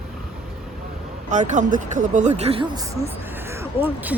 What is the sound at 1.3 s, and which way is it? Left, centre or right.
Speech, right.